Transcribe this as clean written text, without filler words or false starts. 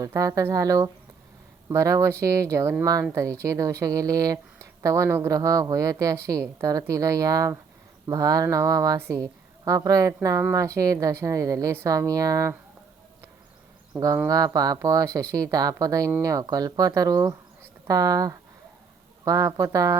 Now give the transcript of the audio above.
कृतार्थ झालो. भरवशी जन्मांतरीचे दोष गेले. तव अनुग्रह होय त्याशी तरतील या भवार्णववासी. अप्रयत्न आम्हाशी दर्शन दिले स्वामिया. गंगा पाप शशी तापदैन्य कल्पतरू पापता.